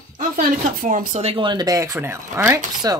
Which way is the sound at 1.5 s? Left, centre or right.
Right.